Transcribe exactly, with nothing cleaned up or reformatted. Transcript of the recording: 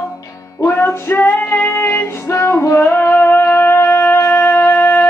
We'll change the world.